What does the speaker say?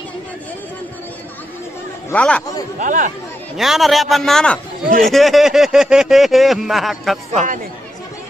लाला यहाँ न ऱ्यापन नाना। मा कसम।